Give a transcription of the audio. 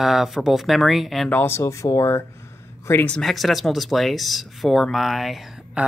for both memory and also for creating some hexadecimal displays for my